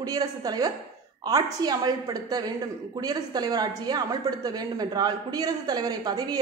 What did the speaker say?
குடியரசுத் தலைவர் ஆட்சி அமல்படுத்த வேண்டும். குடியரசுத் தலைவர் ஆட்சியை அமல்படுத்த வேண்டும் என்றால் குடியரசுத் தலைவரை பதவி